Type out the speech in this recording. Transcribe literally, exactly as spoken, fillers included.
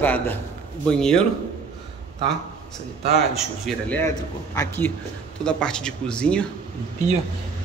Entrada, banheiro, tá? Sanitário, chuveiro elétrico. Aqui toda a parte de cozinha, pia.